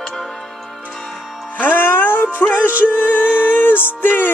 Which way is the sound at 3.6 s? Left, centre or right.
Left.